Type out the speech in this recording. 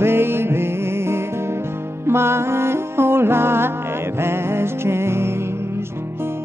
Baby, my whole life has changed.